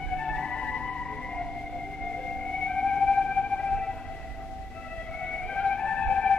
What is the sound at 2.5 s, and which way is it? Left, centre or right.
Theremin, centre.